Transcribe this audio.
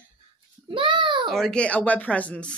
No! Or get a web presence.